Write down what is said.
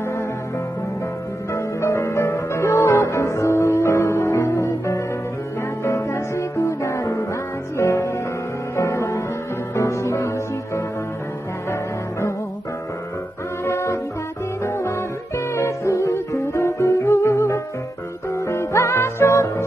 ようこそ。懐かしくなる街へは引っ越ししてきたの。洗いたてのワンピース届く。一人ファッション。